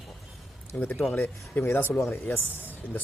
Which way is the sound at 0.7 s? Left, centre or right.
Left.